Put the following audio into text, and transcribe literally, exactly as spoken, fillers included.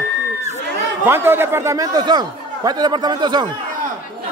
¿Cuántos departamentos son? ¿Cuántos departamentos son?